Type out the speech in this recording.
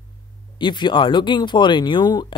If you are looking for a new